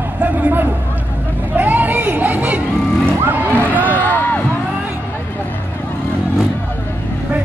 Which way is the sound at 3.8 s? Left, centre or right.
Left.